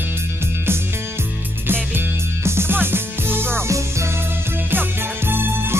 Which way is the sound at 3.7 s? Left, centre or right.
Right.